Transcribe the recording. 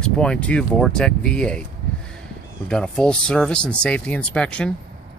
6.2 Vortec V8. We've done a full service and safety inspection.